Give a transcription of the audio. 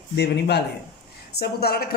දෙවෙනි බලය. සර් පුතාලාට.